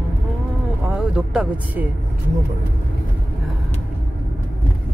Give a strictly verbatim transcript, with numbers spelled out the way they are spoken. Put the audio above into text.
어, 아유, 높다, 그치? 엄청 높아요. 야.